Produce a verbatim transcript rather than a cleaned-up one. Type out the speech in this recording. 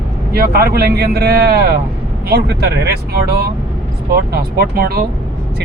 ಇವಾಗ ಕಾರ್ಗಳು ಹೆಂಗೆ ಅಂದರೆ ಮೋಡ್ ಕೊಡ್ತಾರೆ, race mode, sport sport mode.